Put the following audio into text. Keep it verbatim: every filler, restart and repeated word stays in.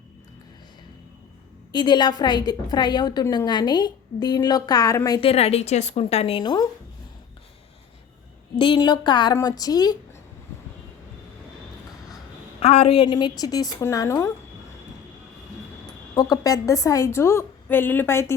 ఇది ఇలా fry fry అవుతుండగానే దీనిలో కారం అయితే రెడీ చేసుకుంటా నేను. దీనిలో కారం వచ్చి ఆరు ఎండుమిర్చి తీసుకున్నాను. ఒక పెద్ద సైజు వెల్లుల్లిపాయ.